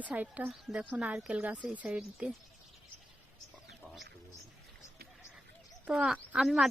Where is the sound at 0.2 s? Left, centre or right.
Right.